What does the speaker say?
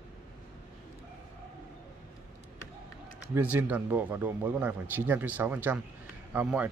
Nguyên zin toàn bộ và độ mới con này khoảng 95-6%. Mọi.